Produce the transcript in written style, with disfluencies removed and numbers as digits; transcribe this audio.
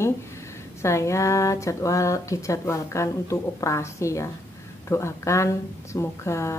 Saya dijadwalkan untuk operasi ya. Doakan semoga.